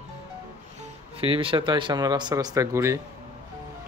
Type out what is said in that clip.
Free ভিসাতে এসে আমরা রাস্তা রাস্তায় ঘুরি।